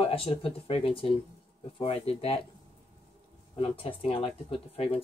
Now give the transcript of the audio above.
I should have put the fragrance in before I did that. When I'm testing, I like to put the fragrance.